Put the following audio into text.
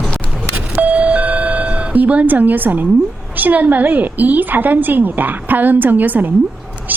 이번 정류소는 신원마을 2, 4단지입니다. 다음 정류소는.